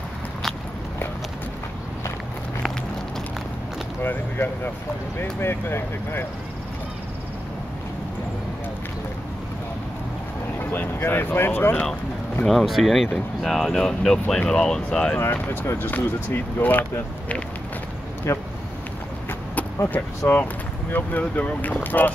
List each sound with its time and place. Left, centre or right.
4.0 s speech: left
10.6 s speech: left
12.4 s speech: centre
15.3 s speech: left
18.3 s speech: left
19.9 s speech: left
20.9 s speech: left